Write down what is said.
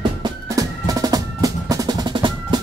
(no speech)